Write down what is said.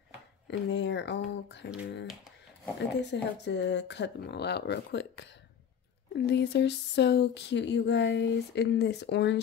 And they are all kind of, I guess I have to cut them all out real quick. And these are so cute, you guys, in this orange.